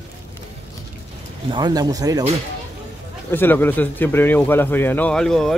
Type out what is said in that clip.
Una onda mozzarella, boludo. Eso es lo que siempre venía a buscar a la feria, ¿no? Algo